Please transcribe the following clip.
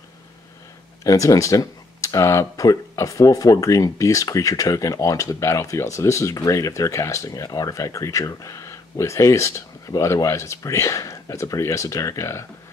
And it's an instant. Put a 4/4 green beast creature token onto the battlefield. So this is great if they're casting an artifact creature with haste, but otherwise it's pretty. That's a pretty esoteric.